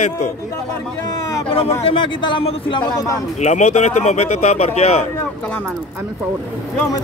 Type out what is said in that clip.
Pero ¿por qué me va a quitar la moto si la moto está? La moto en este momento está parqueada. Quita la mano, hazme el favor.